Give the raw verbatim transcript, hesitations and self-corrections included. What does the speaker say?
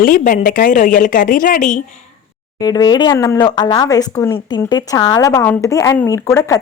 బెండకాయ రొయ్యల curry ready. వేడి వేడి అన్నంలో అలా వేసుకుని తింటే చాలా బాగుంటుంది. అండ్ మీరు కూడా.